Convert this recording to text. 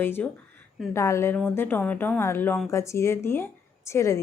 এই যে ডালের মধ্যে টমেটো আর লঙ্কা চিড়ে দিয়ে ছেড়ে দিই।